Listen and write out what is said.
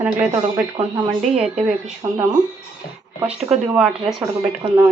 శనగలు అయితే ఉడకబెట్టుకుంటున్నామండి. అయితే వేపించుకుందాము. ఫస్ట్ కొద్దిగా వాటర్ వేసి ఉడకబెట్టుకుందాం.